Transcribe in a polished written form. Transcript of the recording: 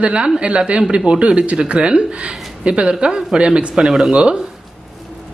இதை நான் எல்லாத்தையும் இப்படி போட்டு இடிச்சிருக்கிறேன். இப்போ இதற்கா அப்படியே மிக்ஸ் பண்ணி விடுங்க.